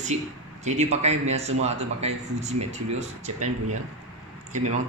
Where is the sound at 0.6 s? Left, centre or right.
Centre.